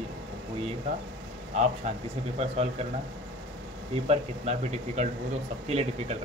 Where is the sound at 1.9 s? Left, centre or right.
Right.